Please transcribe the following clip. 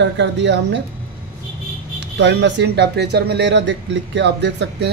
कर दिया हमने। तो अभी मशीन टेम्परेचर में ले रहा, लिख के आप देख सकते हैं।